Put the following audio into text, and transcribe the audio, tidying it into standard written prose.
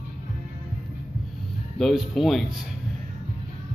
Those points.